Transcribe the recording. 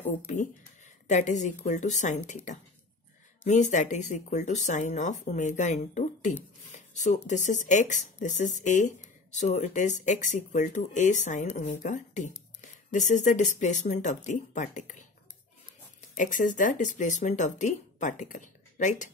OP, that is equal to sine theta, means that is equal to sine of omega into t. So this is x, this is a, so it is x equal to a sine omega t. This is the displacement of the particle. X is the displacement of the particle, right?